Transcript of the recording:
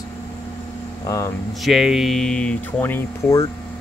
J20 port.